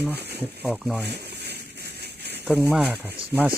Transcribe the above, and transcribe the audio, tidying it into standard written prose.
เนาะเห็ดออกหน่อย เทิงมากอะมา